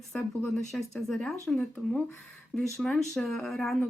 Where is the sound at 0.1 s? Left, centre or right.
Centre.